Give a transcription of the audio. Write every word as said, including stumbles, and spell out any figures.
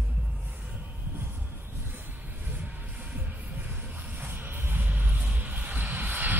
(no speech)